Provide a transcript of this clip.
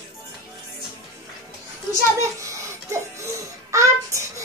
Ich habe